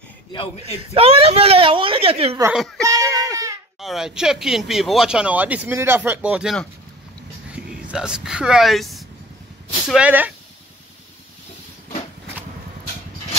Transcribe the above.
Yo, me head. Now where the fella I want to get him from? Alright, check in, people. Watch out now. This minute I fret about, you know. Jesus Christ. You see where there?